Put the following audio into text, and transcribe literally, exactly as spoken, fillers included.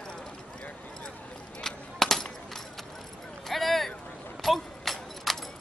Ready. Ho.